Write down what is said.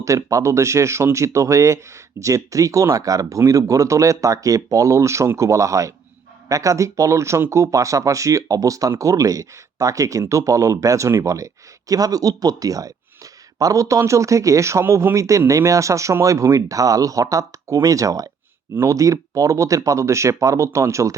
পাদদেশে সঞ্চিত হয়ে যে ত্রিকোণাকার ভূমিরূপ গড়ে তোলে তাকে পলল শঙ্কু বলা হয়। একাধিক পলল শঙ্কু পাশাপাশি অবস্থান করলে তাকে কিন্তু পলল ব্যজনী বলে। কিভাবে উৎপত্তি হয়? পার্বত্য অঞ্চল থেকে সমভূমিতে নেমে আসার সময় ভূমির ঢাল হঠাৎ কমে যাওয়ায় নদীর পর্বতের পাদদেশে পার্বত্য অঞ্চল।